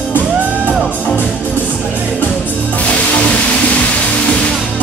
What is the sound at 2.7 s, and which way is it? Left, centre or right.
Music, left.